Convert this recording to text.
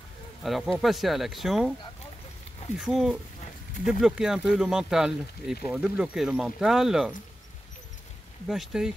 Alors pour passer à l'action, il faut débloquer un peu le mental. Et pour débloquer le mental, ben, je.